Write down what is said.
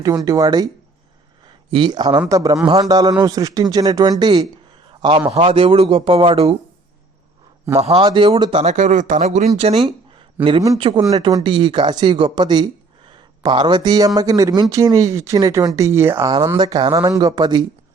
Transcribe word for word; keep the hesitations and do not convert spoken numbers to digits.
వాడై ఈ అనంత బ్రహ్మాండాలను సృష్టించినటువంటి ఆ మహాదేవుడు గొప్పవాడు. మహాదేవుడు తన తన గురించని నిర్మించుకున్నటువంటి ఈ కాశీ గొప్పది. పార్వతీ అమ్మకి నిర్మించి ఇచ్చినటువంటి ఈ ఆనంద కాననం గొప్పది.